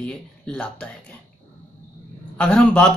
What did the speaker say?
लिए लाभदायक है। अगर हम बात